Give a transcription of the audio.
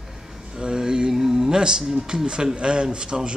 الناس اللي مكلفة الآن في طنجة.